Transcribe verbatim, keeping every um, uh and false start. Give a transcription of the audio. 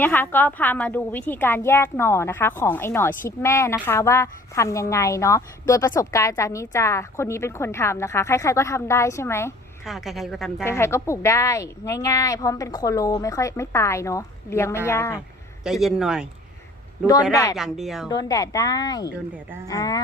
นะคะก็พามาดูวิธีการแยกหน่อนะคะ ของไอหน่อชิดแม่นะคะว่าทำยังไงเนาะโดยประสบการณ์จากนี้จะคนนี้เป็นคนทำนะคะ ใครๆก็ทำได้ใช่ไหม ค่ะใครๆก็ทำได้ ใครๆก็ปลูกได้ง่ายๆ เพราะมันเป็นโคโลไม่ค่อยไม่ตายเนาะเลี้ยงไม่ยาก ใจเย็นหน่อย ดู โดนแดด แต่รากอย่างเดียว โดนแดดได้ โดนแดดได้ อ่า